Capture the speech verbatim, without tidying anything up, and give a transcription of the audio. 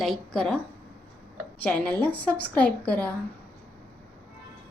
Like करा, चॅनलला subscribe करा.